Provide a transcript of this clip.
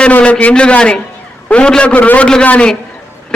వాళ్ళకి ఇండ్లు కానీ, ఊర్లకు రోడ్లు కానీ.